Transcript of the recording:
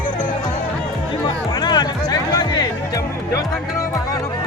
ದೇವಸ್ಥಾನ.